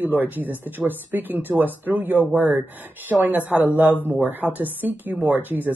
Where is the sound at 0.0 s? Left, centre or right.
Right.